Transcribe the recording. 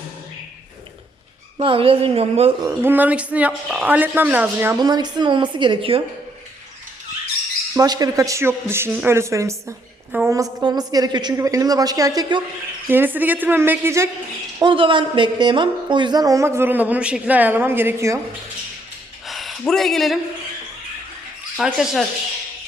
Ne yapacağız bilmiyorum. Bunların ikisini halletmem lazım yani. Bunların ikisinin olması gerekiyor. Başka bir kaçışı yok bu dişinin. Öyle söyleyeyim size. Yani olması gerekiyor. Çünkü elimde başka erkek yok. Yenisini getirmemi bekleyecek. Onu da ben bekleyemem. O yüzden olmak zorunda. Bunu bir şekilde ayarlamam gerekiyor. Buraya gelelim. Arkadaşlar.